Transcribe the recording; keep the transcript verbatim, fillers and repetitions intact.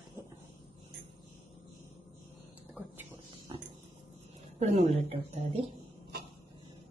കുറച്ച് കൊടുക്കാം, ഒരു നുള്ളിട്ട് കൊടുത്താൽ മതി.